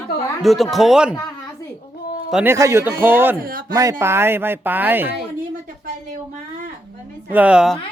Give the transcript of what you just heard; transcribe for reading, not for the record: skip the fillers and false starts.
อยู่ตรงโคน ตาหาสิ ตอนนี้เขาอยู่ตรงโคน ไม่ไปไม่ไป วันนี้มันจะไปเร็วมากมันไม่ เหรอ?